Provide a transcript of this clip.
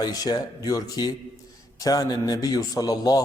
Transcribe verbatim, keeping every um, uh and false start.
Ayşe diyor ki, Kânen Nebiyyü sallallahu.